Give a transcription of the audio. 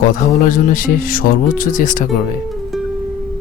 কথা বলার জন্য সে সর্বোচ্চ চেষ্টা করবে।